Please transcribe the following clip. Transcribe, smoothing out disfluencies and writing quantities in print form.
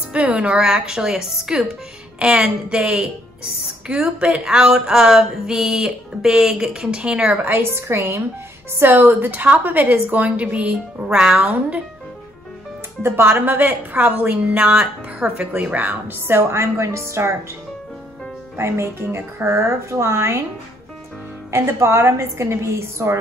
Spoon, or actually a scoop, and they scoop it out of the big container of ice cream. So the top of it is going to be round. The bottom of it probably not perfectly round. So I'm going to start by making a curved line, and the bottom is going to be sort